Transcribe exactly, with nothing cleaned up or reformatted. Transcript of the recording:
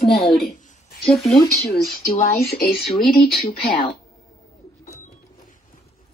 Mode. The Bluetooth device is ready to pair.